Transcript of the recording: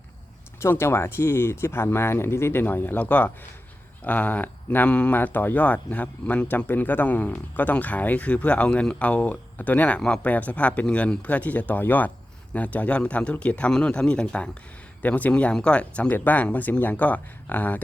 ช่วงจังหวะที่ผ่านมาเนี่ยนิดๆหน่อยๆเนี่ยเราก็ นำมาต่อยอดนะครับ มันจำเป็นก็ต้องขายคือเพื่อเอาเงินเอาตัวนี้แหละมาแปลสภาพเป็นเงินเพื่อที่จะต่อยอดนะต่อยอดมาทำธุรกิจทำนู่นทำนี่ต่างๆ แต่บางสิ่งบางอย่างมันก็สำเร็จบ้าง บางสิ่งบางอย่างก็